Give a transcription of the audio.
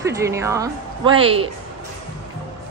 Junior. Wait.